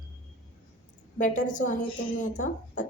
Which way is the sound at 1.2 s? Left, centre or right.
Left.